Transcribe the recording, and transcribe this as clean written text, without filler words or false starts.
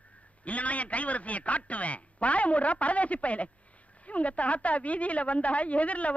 இல்லைன்னா என் கைவரிசையை காட்டுவேன். வாய மூடுறா பரதேசி பயலே. உங்க தாத்தா வீதியில வந்தா எதிரில.